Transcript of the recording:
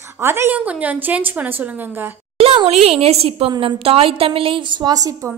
அதையும் கொஞ்சம் சேஞ்ச் பண்ண சொல்லுங்கங்க. எல்லா மொழியை நேசிப்போம், நம் தாய் தமிழை சுவாசிப்போம்.